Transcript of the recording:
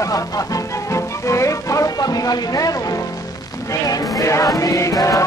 Que es palo pa' mi gallinero. Vente, amiga.